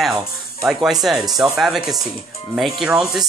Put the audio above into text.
Like I said, self-advocacy. Make your own decisions.